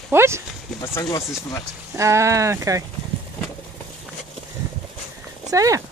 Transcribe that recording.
What? Get my sunglasses for that. Okay. So yeah.